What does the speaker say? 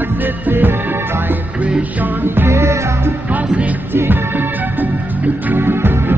Positive vibration, yeah. Positive.